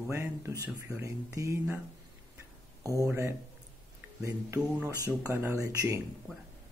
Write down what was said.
Juventus Fiorentina, ore 21 su Canale 5.